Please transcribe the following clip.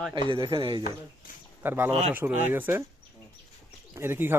এই যে দেখেন, এই যে তার ভালোবাসা শুরু হয়ে গেছে। এটা কি?